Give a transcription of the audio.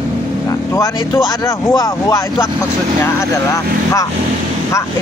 Nah, Tuhan itu adalah huwa. Huwa itu maksudnya adalah hak. Hak.